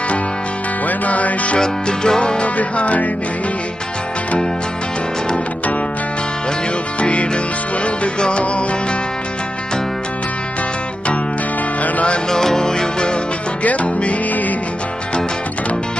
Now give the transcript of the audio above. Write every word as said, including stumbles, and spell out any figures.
When I shut the door behind me, then your feelings will be gone. And I know you will forget me.